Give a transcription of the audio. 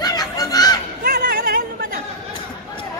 कहाँ राखेर खेल्नु भने?